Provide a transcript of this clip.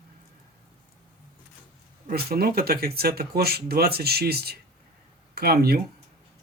Розстановка, так як це також 26 камнів.